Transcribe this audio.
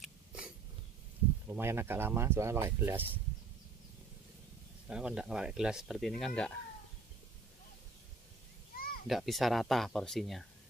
Lumayan agak lama soalnya pakai gelas. Soalnya kalau enggak pakai gelas seperti ini kan enggak bisa rata porsinya.